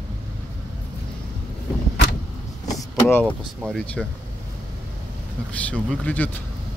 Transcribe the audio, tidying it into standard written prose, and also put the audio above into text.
Справа посмотрите, как все выглядит.